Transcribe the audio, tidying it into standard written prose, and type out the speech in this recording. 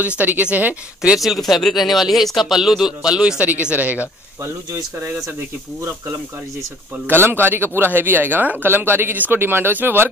इस तरीके से है, crepe silk fabric रहने वाली है। इसका पल्लू इस तरीके से रहेगा। पल्लू जो इसका रहेगा सर देखिए पूरा कलमकारी जैसा पल्लू, कलमकारी का पूरा हैवी आएगा। कलमकारी की जिसको डिमांड है, इसमें वर्क।